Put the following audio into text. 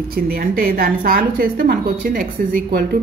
ఇచ్చింది. అంటే దాన్ని సాల్వ్ చేస్తే మనకు వచ్చింది X is equal to.